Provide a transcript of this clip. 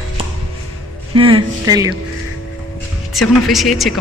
Ναι, τέλειο. Τις έχουν αφήσει έτσι.